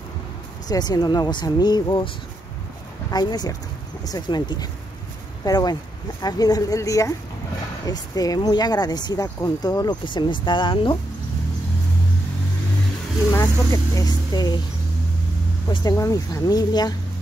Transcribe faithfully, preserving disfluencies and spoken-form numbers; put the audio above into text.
Estoy haciendo nuevos amigos. Ay, no es cierto, eso es mentira. Pero bueno, al final del día, este, muy agradecida con todo lo que se me está dando. Y más porque, este, pues tengo a mi familia.